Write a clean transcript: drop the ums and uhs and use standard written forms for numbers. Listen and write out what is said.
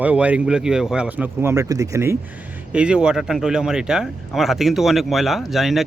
হয়, ওয়ারিংগুলো কীভাবে হয় আলোচনা করবো, আমরা একটু দেখে নিই। এই যে ওয়াটার ট্যাঙ্কটা হলো আমার, এটা আমার হাতে কিন্তু অনেক ময়লা, জানি না।